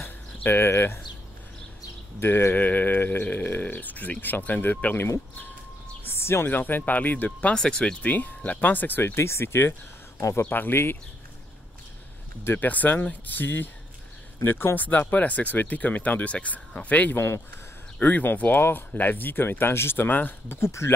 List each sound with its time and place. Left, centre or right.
0.0 s a sound: left
2.1 s speech: left
2.5 s speech: left
6.0 s a sound: left
6.5 s speech: left
7.5 s speech: centre
8.0 s speech: left
9.1 s speech: left
10.4 s speech: left
12.5 s speech: left
14.4 s speech: left
14.8 s speech: left
20.4 s speech: left